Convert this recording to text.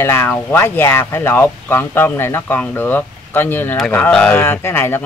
Là quá già phải lột, còn tôm này nó còn được, coi như là nó còn tơ. Cái này nó.